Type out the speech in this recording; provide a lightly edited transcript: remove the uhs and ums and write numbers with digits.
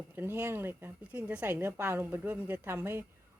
จนแห้งเลยค่ะพี่ชื่นจะใส่เนื้อปลาลงไปด้วยมันจะทำให้